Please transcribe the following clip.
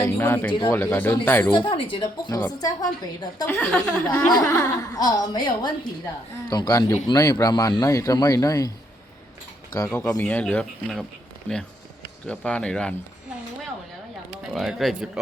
แต่งหน้าแต่งตัวแล้วก็เดินใต้รูป 这套你觉得不合适，再换别的都可以的，没有问题的。 ต้องการยุคไหนประมาณไหนสมัยไหน ก็เขาก็มีให้เลือกนะครับ เนี่ยเสื้อผ้าในร้าน ยังไม่ออกแล้วอยากลอง ไว้ใกล้จุด